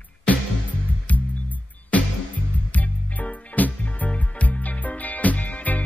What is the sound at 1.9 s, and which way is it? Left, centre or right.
Music, left.